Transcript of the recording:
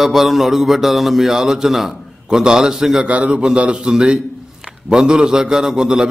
వ్యాపారంలో అడుగుపెట్టాలన్న మీ ఆలోచన కొంత ఆలస్యంగా కార్యరూపం దాలుస్తుంది. బంధువుల సహకారం కొంత.